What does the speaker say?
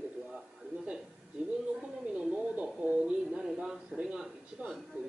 ことはありません。自分の好みの濃度になればそれが一番と。